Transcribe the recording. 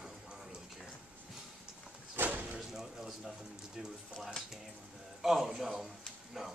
I don't really care. So that was nothing to do with the last game or the. Oh, no.